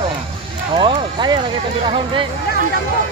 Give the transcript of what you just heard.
Oh, kaya lagi ito birahon kay.